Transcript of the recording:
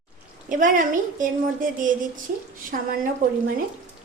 এবার আমি এর মধ্যে দিয়ে দিচ্ছি সামান্য পরিমাণে।